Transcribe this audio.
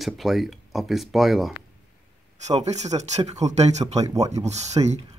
Plate of this boiler. So this is a typical data plate what you will see.